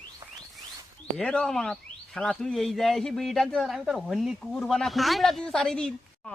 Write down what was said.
এ রহমত শালা, তুই এই যায় এসে বিড়ি টানতে, আমি তোর হন্নি কুকুর বানা খুঁজে বেড়াচ্ছি চারিদিন।